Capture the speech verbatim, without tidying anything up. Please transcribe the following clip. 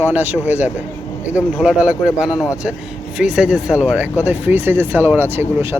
অনায়াসে হয়ে যাবে। একদম ঢোলা ঢালা করে বানানো আছে। ফ্রি সাইজের সালোয়ার, এক কথায় ফ্রি সাইজের সালোয়ার আছে এগুলোর সাথে।